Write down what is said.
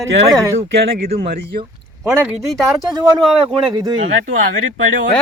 કેણે કીધું? કેણે કીધું મરી ગયો? કોણે કીધું ઈ તારે ચો જોવાનું આવે? કોણે કીધું ઈ? હવે તું આવી રીત પડ્યો હોય.